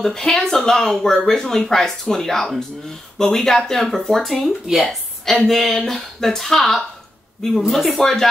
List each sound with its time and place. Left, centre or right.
0.0 s speech: centre